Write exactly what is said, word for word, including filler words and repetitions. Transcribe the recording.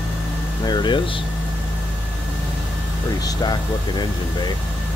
There it is. Pretty stock looking engine bay.